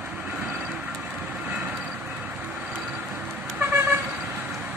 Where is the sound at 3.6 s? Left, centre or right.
Right.